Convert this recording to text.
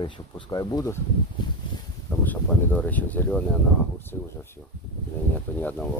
Еще пускай будут, потому что помидоры еще зеленые, а огурцы уже все. Уже нету ни одного.